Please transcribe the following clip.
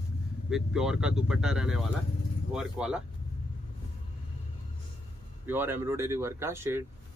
With pure का दुपट्टा रहने वाला, वर्क वाला, pure embroidery work का शेड।